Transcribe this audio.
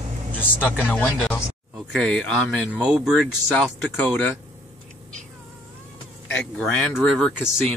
Just stuck in the window. Okay, I'm in Mobridge, South Dakota at Grand River Casino.